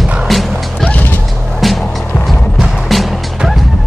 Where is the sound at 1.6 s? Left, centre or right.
Centre.